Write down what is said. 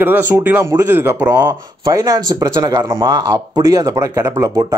கிட்டத்தட்ட ஷூட்டிங்லாம் முடிஞ்சதுக்கப்புறம் ஃபைனான்ஸ் பிரச்சனை காரணமாக அப்படியே அந்த படம் கிடப்பில் போட்டாங்க.